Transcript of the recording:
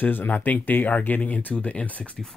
And I think they are getting into the N64.